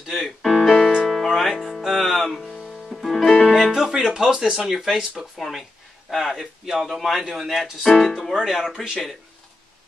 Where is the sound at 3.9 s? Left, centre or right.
Centre.